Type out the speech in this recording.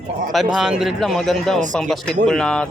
500 lang, maganda oh, pang basketball na.